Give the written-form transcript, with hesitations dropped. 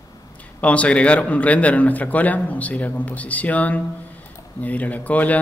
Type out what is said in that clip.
Vamos a agregar un render en nuestra cola. Vamos a ir a composición, añadir a la cola.